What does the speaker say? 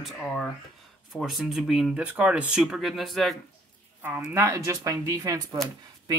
Are for Senzu Bean. This card is super good in this deck. Not just playing defense, but being